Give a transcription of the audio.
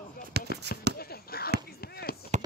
What the fuck is this?